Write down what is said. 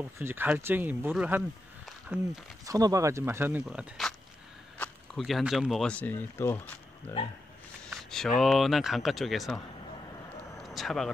고픈지 갈증이 물을 한 서너 바가지 마셨는 것 같아. 고기 한 점 먹었으니 또 오늘 시원한 강가 쪽에서 차박을.